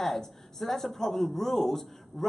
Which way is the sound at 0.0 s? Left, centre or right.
Centre.